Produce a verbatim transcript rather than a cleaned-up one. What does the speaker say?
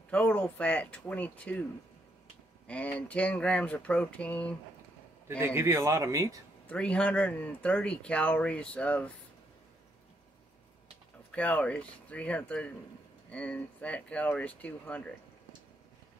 Total fat twenty-two. And ten grams of protein. Did they give you a lot of meat? three hundred thirty calories of, of calories. three hundred thirty and fat calories two hundred.